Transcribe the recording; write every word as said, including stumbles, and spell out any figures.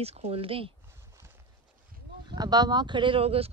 खोल दें। अब आप वहाँ खड़े रहोगे। उसको।